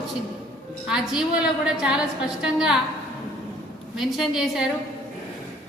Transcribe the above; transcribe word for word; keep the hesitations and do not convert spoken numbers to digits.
వచ్చింది. ఆ జీవోలో కూడా చాలా స్పష్టంగా మెన్షన్ చేశారు.